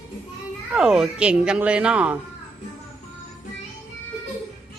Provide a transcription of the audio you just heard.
โอ้เก่งจังเลยเนาะ